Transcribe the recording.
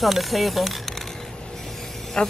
On the table. I've